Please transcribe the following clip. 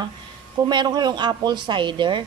Kung meron kayong apple cider.